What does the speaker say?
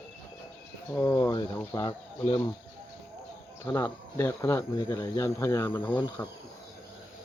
โอ้ย ท้องฟ้าเริ่มขนาดแดดขนาด มื้อนี้ก็ได้ ย่านพญามันฮ้อนครับ